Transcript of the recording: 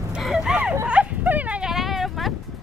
Mira, cara, hermano.